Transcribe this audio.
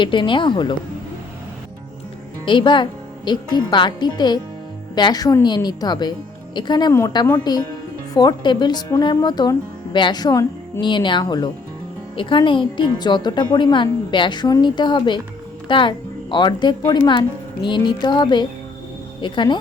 কেটে নেওয়া হলো। এইবার একটি বাটিতে বেসন নিয়ে নিতে হবে। এখানে মোটামুটি 4 টেবিল স্পুনের মতন বেসন নিয়ে নেওয়া হলো। এখানে ঠিক যতটা পরিমাণ বেসন নিতে হবে তার অর্ধেক পরিমাণ নিয়ে নিতে হবে এখানে।